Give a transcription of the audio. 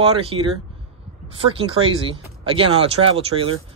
Water heater, freaking crazy. Again, on a travel trailer.